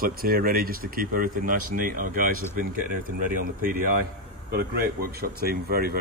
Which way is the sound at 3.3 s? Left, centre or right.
Right.